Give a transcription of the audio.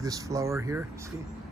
This flower here, see?